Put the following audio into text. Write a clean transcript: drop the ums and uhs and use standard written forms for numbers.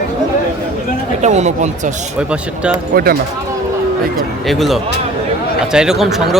এটা 49। ওই পাশেরটা? ওইটা না, এই কটা। এগুলো। আচ্ছা, এরকম সংগ্রহ।